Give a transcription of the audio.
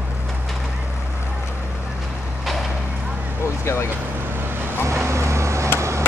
Oh, he's got like a.